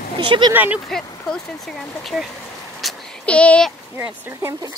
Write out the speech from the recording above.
This should be my new post Instagram picture. Yeah. Your Instagram picture.